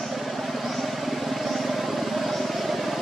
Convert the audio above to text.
(no speech)